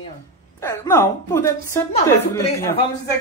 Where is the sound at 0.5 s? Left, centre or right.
Centre.